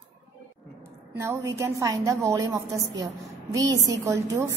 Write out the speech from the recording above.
Now we can find the volume of the sphere. V is equal to